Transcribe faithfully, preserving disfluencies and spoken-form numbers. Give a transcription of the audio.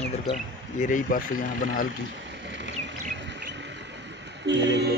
इधर का। ये रही बर्फ यहाँ बनिहाल की, ये देख लो।